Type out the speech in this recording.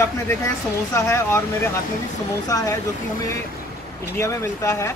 आपने देखा ये समोसा है और मेरे हाथ में भी समोसा है जो कि हमें इंडिया में मिलता है।